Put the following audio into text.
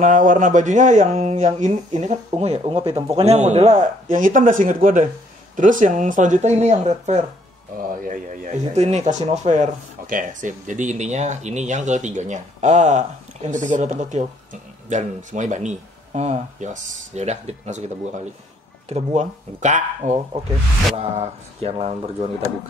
Warna bajunya yang ini kan ungu ya, ungu apa hitam. Pokoknya Ungu. Modelnya yang hitam dah seinget gue deh. Terus yang selanjutnya ini yang red fair. Oh iya. Di situ ini Casino Fair. Oke, sip. Jadi intinya ini yang ketiganya. Ah, yang ketiga datang ke Kyo. Dan semuanya Bani. Ah, Yos, ya udah langsung kita buka kali. Kita buang. Buka. Oh, oke. Setelah sekian lama perjuangan kita buka.